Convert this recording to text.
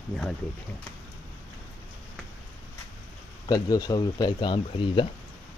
यहाँ देखें, कल जो 100 रुपए का आम खरीदा।